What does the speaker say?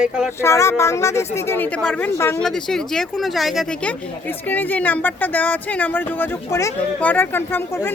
সারা বাংলাদেশ থেকে নিতে পারবেন, বাংলাদেশের যে কোনো জায়গা থেকে। স্ক্রিনে যে নাম্বারটা দেওয়া আছে, এই নাম্বারে যোগাযোগ করে অর্ডার কনফার্ম করবেন।